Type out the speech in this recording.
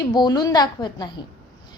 बोलून दाखवत नाही.